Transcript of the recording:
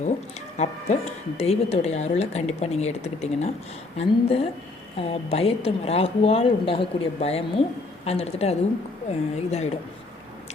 அப்போ தெய்வத்தோடைய அருளை கண்டிப்பாக நீங்கள் எடுத்துக்கிட்டிங்கன்னா அந்த பயத்தும் ராகுவால் உண்டாகக்கூடிய பயமும் அந்த இடத்துல அதுவும் இதாகிடும்.